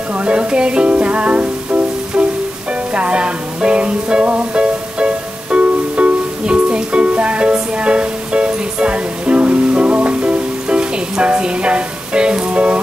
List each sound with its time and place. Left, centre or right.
0.2 s music: right